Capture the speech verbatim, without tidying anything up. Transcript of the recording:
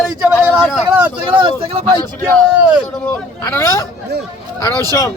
আঠারো আঠারোশো।